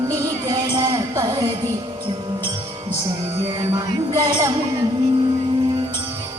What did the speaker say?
ഗണപതിക്കും ജയമംഗളം.